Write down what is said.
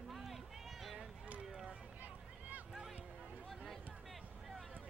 Andrea, and Maggie.